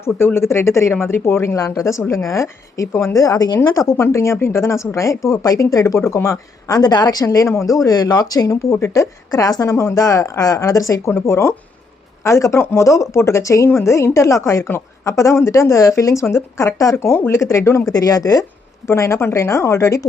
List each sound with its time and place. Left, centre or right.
0.3 s a woman's voice: left
3.8 s a woman's voice: left
6.2 s a woman's voice: left
11.1 s a woman's voice: left
12.2 s a woman's voice: left
17.2 s a woman's voice: left
17.9 s speech: left
18.9 s a woman's voice: left